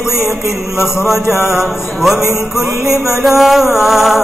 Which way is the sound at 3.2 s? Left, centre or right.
Centre.